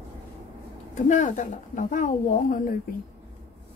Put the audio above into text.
咁樣就得啦，留翻個黃喺裏邊。